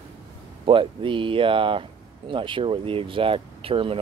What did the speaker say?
But the I'm not sure what the exact